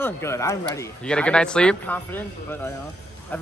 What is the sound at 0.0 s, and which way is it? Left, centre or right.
Speech, centre.